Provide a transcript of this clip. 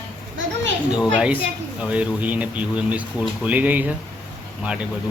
જો ગાઈસ, હવે રૂહી ને પીહુ એમની સ્કૂલ ખુલી ગઈ છે, માટે બધું.